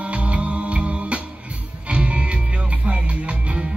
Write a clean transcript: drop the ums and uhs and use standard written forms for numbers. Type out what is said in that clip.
Keep your fire.